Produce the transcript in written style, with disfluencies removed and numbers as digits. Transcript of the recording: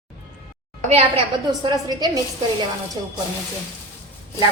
હવે આપણે આ બધું સરસ રીતે મિક્સ કરી લેવાનું છે ઉપર નીચે. એટલે.